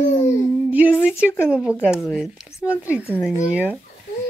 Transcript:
Язычок она показывает. Посмотрите на нее.